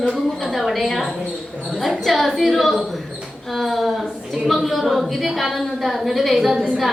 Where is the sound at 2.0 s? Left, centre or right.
Centre.